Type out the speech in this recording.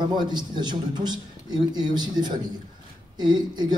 Vraiment à destination de tous et aussi des familles. Et également